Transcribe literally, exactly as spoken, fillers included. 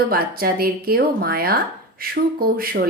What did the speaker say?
বাচ্চাদেরকেও মায়া সুকৌশল।